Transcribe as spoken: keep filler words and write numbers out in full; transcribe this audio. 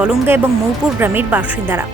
জলঙ্গা এবং মৌপুর গ্রামের বাসিন্দারা।